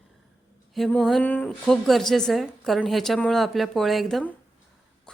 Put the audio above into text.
हे मोहन खूप गरजेचं आहे, कारण ह्याच्यामुळं आपल्या पोळ्या एकदम.